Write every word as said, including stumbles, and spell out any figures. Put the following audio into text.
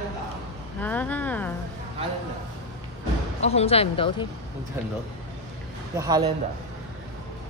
啊！我控制唔到添。控制唔到，即係 Highlander。